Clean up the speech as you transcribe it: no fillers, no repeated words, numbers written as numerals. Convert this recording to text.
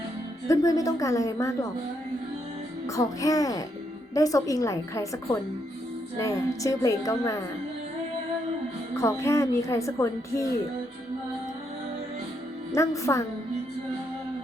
เพื่อนๆไม่ต้องการอะไรมากหรอก ขอแค่ได้ซบอิงไหล่ใครสักคน แน่ชื่อเพลงก็มา ขอแค่มีใครสักคนที่ นั่งฟัง